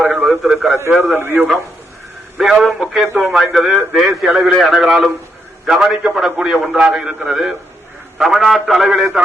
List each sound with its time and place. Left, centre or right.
0.2 s radio: centre
0.9 s a man's voice: centre
1.1 s a man's voice: right
2.4 s a man's voice: centre
3.2 s a man's voice: centre